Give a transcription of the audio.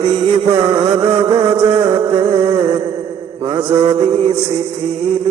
12 বজাতে মাজনী চিঠি।